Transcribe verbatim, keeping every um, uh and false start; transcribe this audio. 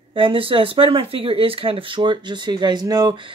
And this uh, Spider-Man figure is kind of short, just so you guys know.